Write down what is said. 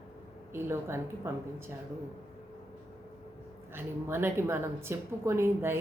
ఈ లోకానికి పంపించాడు అని మనకి మనం చెప్పుకొని.